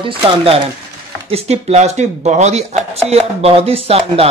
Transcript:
ही शानदार है। इसकी प्लास्टिक बहुत ही अच्छी और बहुत ही शानदार।